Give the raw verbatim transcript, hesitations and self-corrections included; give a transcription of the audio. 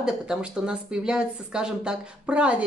Потому что у нас появляются, скажем так, правильные.